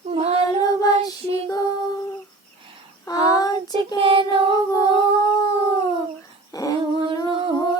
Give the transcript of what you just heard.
ভালোবাসি গো, আজ কেন গো এমন?